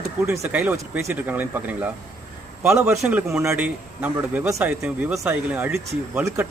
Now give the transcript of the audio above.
கூல்ட்ரிங்க்ஸை கையில் வச்சுட்டு பேசிட்டு இருக்காங்களேன்னு பாக்குறீங்களா? பல வருஷங்களுக்கு முன்னாடி நம்மளோட விவசாயத்தையும் விவசாயிகளையும் அழிச்சு வலுக்கட்டாயமா.